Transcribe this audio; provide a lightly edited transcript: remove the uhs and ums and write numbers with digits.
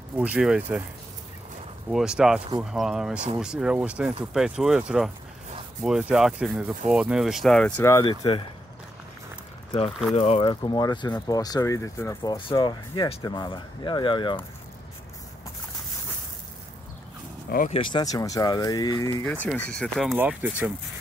Uživajte u ostatku, ono, mislim, ustanite u 5 ujutro, budete aktivni do podne ili šta već radite. Tako da, ovaj, ako morate na posao, idite na posao. Jeste mala, jao, jao, jao. Ok, šta ćemo sada? I igrat ćemo se sa tom lopticom.